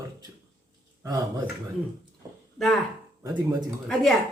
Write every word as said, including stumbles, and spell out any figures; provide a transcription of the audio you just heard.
കുറച്ച്. ആ, മതി മതി. ദാ. മതി മതി മതി. മതിയാ?